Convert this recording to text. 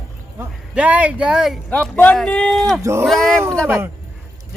જય જય. ગબ્બરની. જય મુર્દાબાદ.